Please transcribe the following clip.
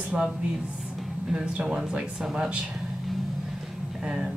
Love these Moonstone ones like so much.